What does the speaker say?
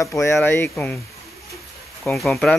Apoyar ahí con comprar.